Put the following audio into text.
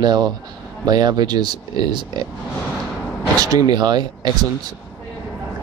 Now my average is extremely high, excellent.